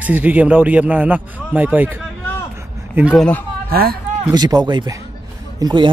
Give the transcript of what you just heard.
CCTV camera और ये अपना है ना माइक वाइक, इनको है ना, है इनको छिपाओ कहीं पे, इनको यहाँ।